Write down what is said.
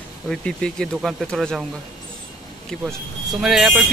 अभी पीपी की दुकान पे थोड़ा जाऊंगा। Keep watching. सो मेरा यहाँ पर।